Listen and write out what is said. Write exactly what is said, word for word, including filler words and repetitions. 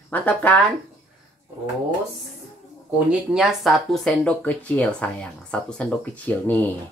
Mantap kan? Terus kunyitnya satu sendok kecil sayang, satu sendok kecil nih.